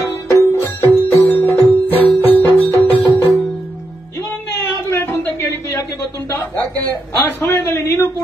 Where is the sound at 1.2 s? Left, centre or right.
Left.